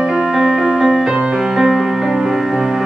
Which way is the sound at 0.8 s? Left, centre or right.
Centre.